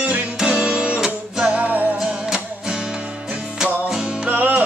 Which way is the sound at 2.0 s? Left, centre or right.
Centre.